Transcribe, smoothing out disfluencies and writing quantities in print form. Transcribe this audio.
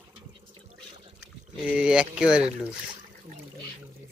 এই একেবারে লুজ।